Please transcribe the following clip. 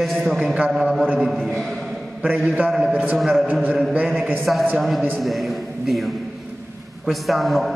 Gesto che incarna l'amore di Dio, per aiutare le persone a raggiungere il bene che sazia ogni desiderio, Dio. Quest'anno